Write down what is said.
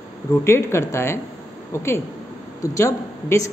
Rotate करता है, okay, तो जब डिस्क।